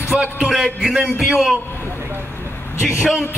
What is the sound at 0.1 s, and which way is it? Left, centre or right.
A man's voice, right.